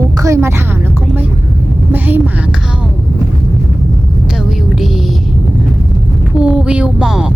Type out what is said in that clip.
เคยมาถามแล้วก็ไม่ให้หมาเข้า แต่วิวดี ภูวิวหมอก